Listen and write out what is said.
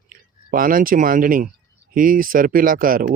पानांची मांडणी ही सर्पिलाकार.